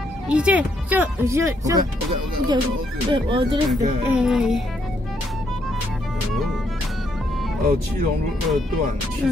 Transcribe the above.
이제 저 오케이. 어드레스. 예. 哦，基隆路二段。